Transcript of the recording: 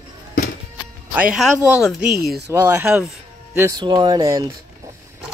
I have all of these. Well, I have this one and